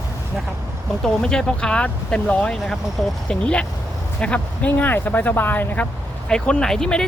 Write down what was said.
นะครับบางโตไม่ใช่พ่อค้าเต็มร้อยนะครับบางโตอย่างนี้แหละ นะครับ ง่ายๆ สบายๆนะครับ ไอคนไหนที่ไม่ได้